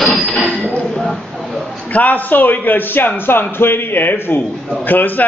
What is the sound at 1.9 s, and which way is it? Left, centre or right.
A man's voice, left.